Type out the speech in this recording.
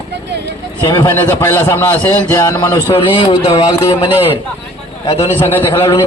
सेमीफायनलचा पहिला सामना असेल, जय हनुमान उसवली विरुद्ध वाघदेवी मनेर. या दोन्ही संघाच्या खेळाडूंनी.